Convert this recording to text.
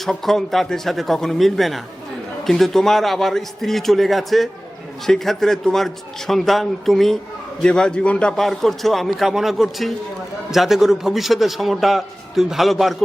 সক্ষম তাদের সাথে কখনো মিলবে না। কিন্তু তোমার আবার স্ত্রী চলে গেছে, সেক্ষেত্রে তোমার সন্তান, তুমি যেভাবে জীবনটা পার করছো, আমি কামনা করছি যাতে করে ভবিষ্যতের সময়টা তুমি ভালো পার।